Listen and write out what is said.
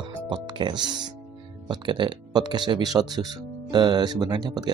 Podcast episode sebenarnya podcast.